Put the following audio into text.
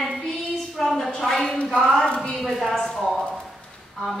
And peace from the triune God be with us all. Amen.